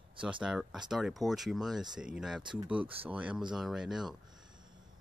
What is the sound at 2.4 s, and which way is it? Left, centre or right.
Speech, centre.